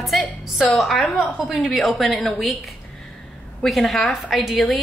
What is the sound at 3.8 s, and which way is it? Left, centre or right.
A woman's voice, centre.